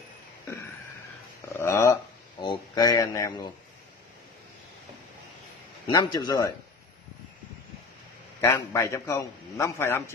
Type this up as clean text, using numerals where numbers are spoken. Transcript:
Đó, ok anh em luôn. 5,5 triệu. Can 7.0, 5,5 triệu.